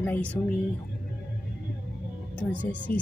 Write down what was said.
La hizo mi hijo. Entonces sí.